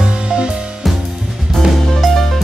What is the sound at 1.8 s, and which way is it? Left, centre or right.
Music, centre.